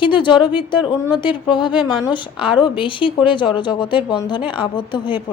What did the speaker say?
কিন্তু জড়বিদ্যার উন্নতির প্রভাবে মানুষ আরও বেশি করে জড়জগতের বন্ধনে আবদ্ধ হয়ে পড়েছে।